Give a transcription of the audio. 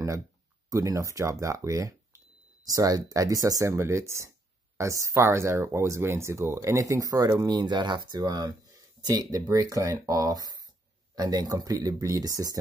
A good enough job that way. So I disassembled it as far as I was willing to go. Anything further means I'd have to take the brake line off and then completely bleed the system.